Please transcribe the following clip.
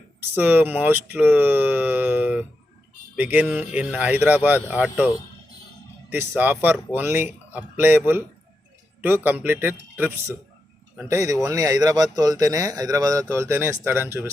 Must begin in Hyderabad auto. This offer only applicable to completed trips. అంటే ఇది only Hyderabad తోలితేనే, హైదరాబాద్లో తోలితేనే ఇస్తాడని చూపిస్తుంది.